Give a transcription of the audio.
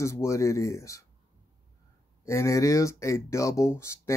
Is what it is. And it is a double standard.